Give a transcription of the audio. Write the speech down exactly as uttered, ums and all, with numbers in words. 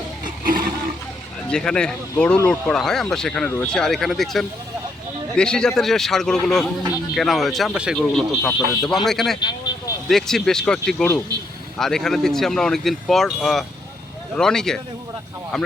যেখানে গরু লোড করা হয় আমরা সেখানে রয়েছে। আর এখানে দেখছেন দেশি জাতের যে ষাঁড় গরুগুলো কেনা হয়েছে, আমরা সেই গরুগুলো তথ্য আপনাদের দেবো। আমরা এখানে দেখছি বেশ কয়েকটি গরু, আর এখানে দেখছি আমরা অনেকদিন পর আহ, রনিকে আমরা।